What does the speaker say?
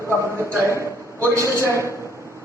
আপনাদের টাইম। পরিশেষে।